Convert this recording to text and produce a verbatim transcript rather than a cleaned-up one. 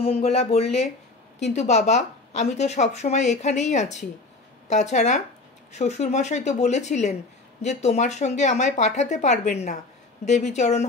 মঙ্গলা বললে, কিন্তু বাবা, আমি তো সবসময় এখানেই আছি। তাছাড়া শ্বশুরমশাই তো বলেছিলেন যে তোমার সঙ্গে আমায় পাঠাতে পারবেন না। দেবীচরণ।